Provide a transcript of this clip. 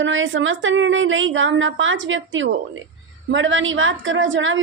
સમસ્ત નિર્ણય લઈ ગામના પાંચ વ્યક્તિઓને મળવાની વાત કરવા જણાવ્યું.